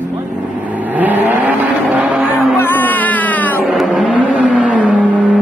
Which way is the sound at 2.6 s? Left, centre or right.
Left.